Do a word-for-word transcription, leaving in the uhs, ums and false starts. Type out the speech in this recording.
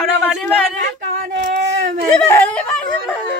Đâu bà đi về đi. Con đi. Đi về đi bà đi về.